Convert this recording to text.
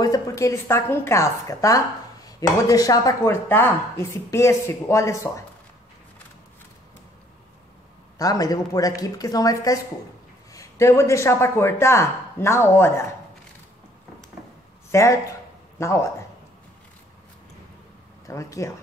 Porque ele está com casca, tá? Eu vou deixar pra cortar esse pêssego, olha só. Tá? Mas eu vou pôr aqui porque senão vai ficar escuro. Então, eu vou deixar pra cortar na hora. Certo? Na hora. Então, aqui, ó.